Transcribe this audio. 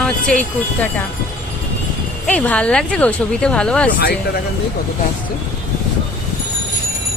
হচ্ছে এই কুর্তাটা। এই ভাল লাগছে গো, ছবিতে ভালো আসছে। হাইটটা দেখান দেখি কতটা আসছে।